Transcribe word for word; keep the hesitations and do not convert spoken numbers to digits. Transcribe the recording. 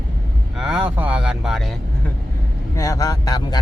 อ้าวพอกันบาดนี้ แม่พระตำกัน